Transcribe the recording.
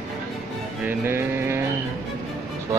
Ini.